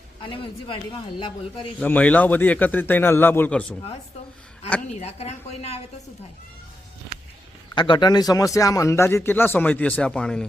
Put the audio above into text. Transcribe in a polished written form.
અને મ્યુનિસિપાલિટીમાં હલ્લાબોલ કરીશું. એટલે મહિલાઓ બધી એકત્રિત થઈને હલ્લાબોલ કરશું. બસ, તો આનું નિરાકરણ કોઈ ના આવે તો શું થાય? આ ગટરની સમસ્યા આમ અંદાજિત કેટલા સમયથી હશે આ પાણીની?